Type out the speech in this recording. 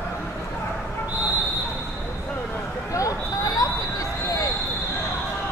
Don't tie up with this kid.